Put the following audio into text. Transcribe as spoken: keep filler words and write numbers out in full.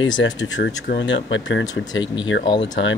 After church growing up, my parents would take me here all the time.